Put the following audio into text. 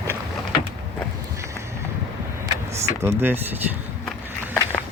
110.